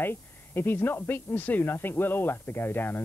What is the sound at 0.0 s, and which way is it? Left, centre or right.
Speech, left.